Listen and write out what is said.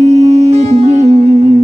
You.